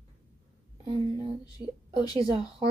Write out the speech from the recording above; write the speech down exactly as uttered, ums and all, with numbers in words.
Um, no, she, oh, she's a